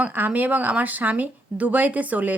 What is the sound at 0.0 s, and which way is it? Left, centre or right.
Speech, right.